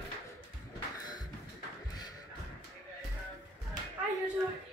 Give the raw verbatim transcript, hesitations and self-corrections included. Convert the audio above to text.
Hej YouTube.